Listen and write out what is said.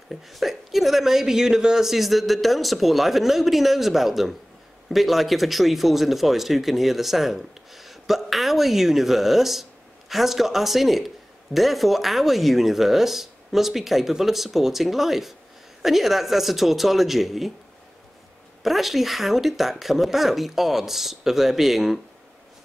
You know, there may be universes that don't support life and nobody knows about them. A bit like if a tree falls in the forest, who can hear the sound? But our universe has got us in it. Therefore, our universe must be capable of supporting life. And yeah, that's a tautology. But actually, how did that come about? The odds of there being